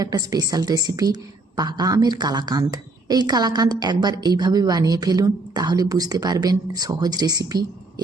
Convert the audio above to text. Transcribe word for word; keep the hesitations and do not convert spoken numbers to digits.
একটা special recipe, পাকা আমের কালাকাঁদ। এই কালাকাঁদ একবার এইভাবে বানিয়ে ফেলুন, তাহলে বুঝতে পারবেন সহজ রেসিপি।